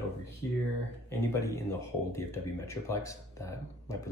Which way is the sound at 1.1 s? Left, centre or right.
Centre.